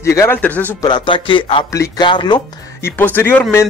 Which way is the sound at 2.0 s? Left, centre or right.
Left.